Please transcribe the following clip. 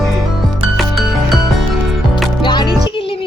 गाडीची किल्ली मी.